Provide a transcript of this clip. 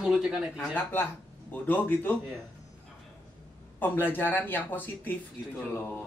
Mulutnya kan netizen. Anggaplah bodoh gitu. Iya. Pembelajaran yang positif gitu loh.